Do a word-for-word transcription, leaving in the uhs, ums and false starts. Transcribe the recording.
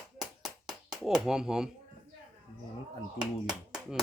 โอ้หอมหอม มันอันจูรูอยู่ อืม